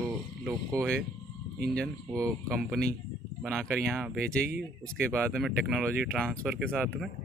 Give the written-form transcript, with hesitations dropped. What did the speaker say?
लोको है इंजन, वो कंपनी बनाकर यहाँ भेजेगी। उसके बाद में टेक्नोलॉजी ट्रांसफ़र के साथ में।